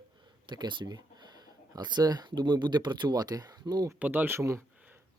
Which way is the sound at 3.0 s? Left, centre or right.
Right.